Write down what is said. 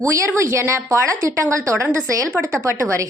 உயர்வு என பல திட்டங்கள் தொடர்ந்து செயல்படுத்தப்பட்டு வருகிறது.